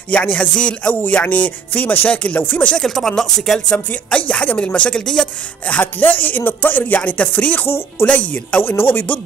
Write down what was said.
يعني هزيل أو يعني في مشاكل. لو في مشاكل طبعا نقص كالسيوم، في اي حاجة من المشاكل ديت، هتلاقي ان الطائر يعني تفريخه قليل أو ان هو بيبيض.